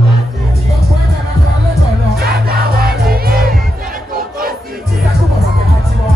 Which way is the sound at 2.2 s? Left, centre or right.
Right.